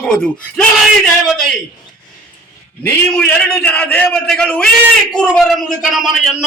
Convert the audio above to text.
ಎಲೈ ದೇವತೆ, ನೀವು ಎರಡು ಜನ ದೇವತೆಗಳು ಈ ಕುರುಬರ ಮುದುಕನ ಮನೆಯನ್ನು.